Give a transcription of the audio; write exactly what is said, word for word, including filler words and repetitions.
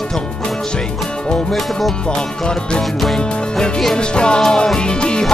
Toad would sing. Old Mister Bullfrog cut a pigeon wing. Here came a straw, hee hee.